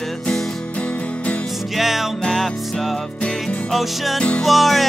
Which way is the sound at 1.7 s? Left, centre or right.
Centre.